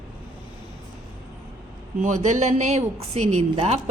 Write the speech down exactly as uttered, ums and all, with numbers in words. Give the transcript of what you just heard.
ಮೊದಲನೇ ಉಕ್ಸಿನಿಂದ.